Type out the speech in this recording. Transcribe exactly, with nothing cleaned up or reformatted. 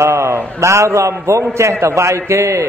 ដើររំវងចេះតែវាយគេ។